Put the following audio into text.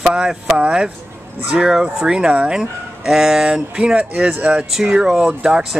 55039, and Peanut is a 2-year-old dachshund.